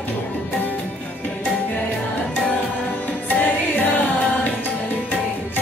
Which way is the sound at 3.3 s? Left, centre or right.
Left.